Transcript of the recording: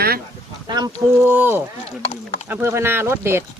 ตำปู อำเภอพนารสเด็ด